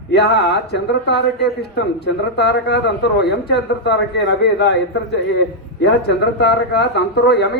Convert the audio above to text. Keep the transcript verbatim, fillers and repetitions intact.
యహ చంద్రతారకే తిష్టం చంద్రతారకాద్ అంతరో ఎం చంద్రతారకే నవేద ఎత్ర చ- యహ చంద్రతారకాత్ అంతరో యమ.